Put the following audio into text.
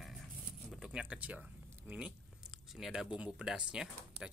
Bentuknya kecil. Ini sini ada bumbu pedasnya. Kita